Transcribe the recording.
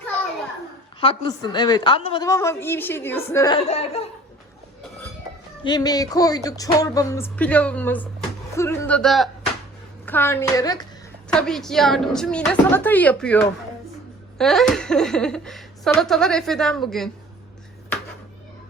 Haklısın, evet. Anlamadım ama iyi bir şey diyorsun herhalde Erdem. Yemeği koyduk, çorbamız, pilavımız, fırında da karnıyarık. Tabii ki yardımcım yine salatayı yapıyor. Salatalar Efe'den bugün.